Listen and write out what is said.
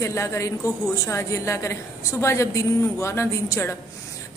अल्लाह करे इनको होश आ जाए, अल्लाह करे। सुबह जब दिन हुआ ना, दिन चढ़ा।